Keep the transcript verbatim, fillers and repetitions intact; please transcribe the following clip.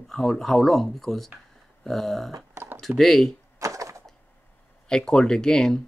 How, how long? Because uh, today I called again.